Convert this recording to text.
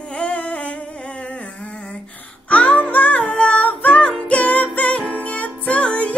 All my love, I'm giving it to you.